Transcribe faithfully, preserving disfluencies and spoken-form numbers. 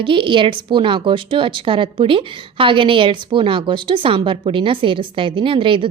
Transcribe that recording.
ಎರಡು ಸ್ಪೂನ್ ಆಗೋಷ್ಟು ಅಚ್ಕಾರದ ಪುಡಿ, ಹಾಗೆಯೇ ಎರಡು ಸ್ಪೂನ್ ಆಗೋಷ್ಟು ಸಾಂಬಾರು ಪುಡಿನ ಸೇರಿಸ್ತಾ ಇದ್ದೀನಿ. ಅಂದರೆ ಇದು.